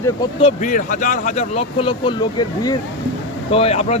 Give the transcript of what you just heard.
যে কত ভিড়, হাজার হাজার লক্ষ লক্ষ লোকের ভিড়। তো আপনারা।